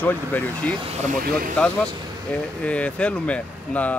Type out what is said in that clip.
Σε όλη την περιοχή αρμοδιότητάς μας. Θέλουμε να